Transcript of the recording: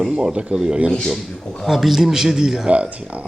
Orada kalıyor. Yanıt yok. Ha, bildiğim bir şey değil yani. Evet ya.